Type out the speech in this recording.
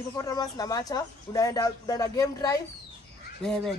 Hippopotamus na macho, unaenda game drive. Wewe.